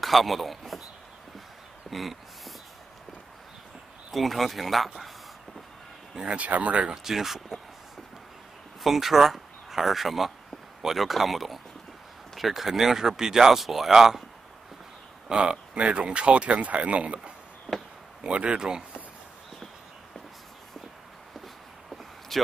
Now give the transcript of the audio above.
看不懂。工程挺大。你看前面这个金属风车还是什么，我就看不懂。这肯定是毕加索呀，那种超天才弄的。我这种。